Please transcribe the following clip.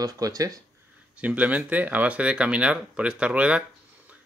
Dos coches, simplemente a base de caminar por esta rueda.